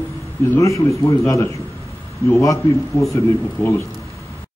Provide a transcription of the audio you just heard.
Izvršili svoju zadaću i u ovakvim posebnim okolnostima.